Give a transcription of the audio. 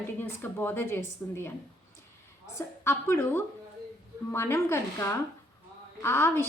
కంటిన్యూస్గా బాదర్ చేస్తుంది అని. సో అప్పుడు మనం కనుక ఆ